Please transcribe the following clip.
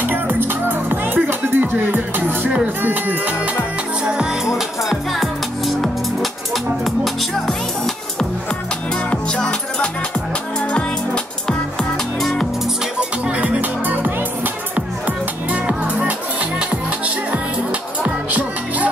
Big up the DJ, you get me? Serious business. Shout out to the back. Sure.